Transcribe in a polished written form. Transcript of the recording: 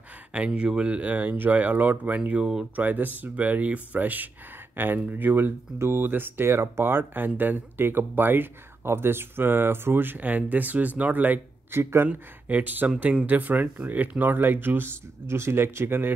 And you will enjoy a lot when you try this, very fresh. And you will do this tear apart and then take a bite of this Frooj. And this is not like chicken, it's something different. It's not like juicy like chicken.